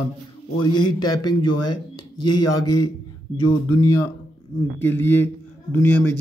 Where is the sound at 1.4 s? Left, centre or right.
Left.